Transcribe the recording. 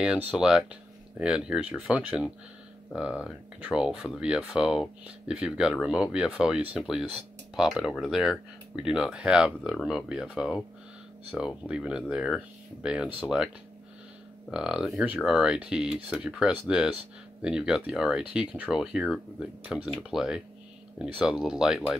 Band select, and here's your function control for the VFO. If you've got a remote VFO, you simply just pop it over to there. We do not have the remote VFO, so leaving it there. Band select. Here's your RIT. So if you press this, then you've got the RIT control here that comes into play. And you saw the little light light.